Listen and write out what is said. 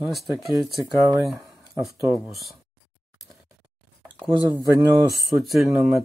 Ось такий цікавий автобус. Кузов в нього суцільно.